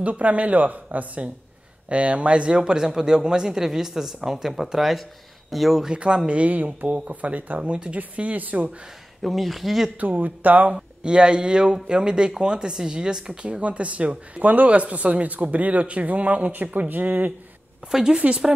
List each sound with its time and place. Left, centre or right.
0.0 s speech: right; by 5.9 s centre
5.9 s speech: centre
9.2 s speech: centre
9.9 s speech: right
10.7 s speech: centre
18.1 s speech: right